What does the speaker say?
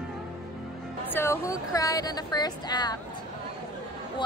So who cried in the first act?